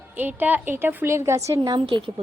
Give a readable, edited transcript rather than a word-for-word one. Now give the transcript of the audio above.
এটা ফুলের গাছের নাম কে কে?